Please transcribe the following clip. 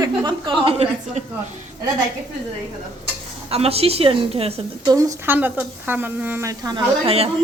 এটা ডাইকে ফ্রিজে রেখে দাও। আমার শিশির উঠে গেছে তরমুজ ঠান্ডা তো, মানে ঠান্ডা খাইয়া।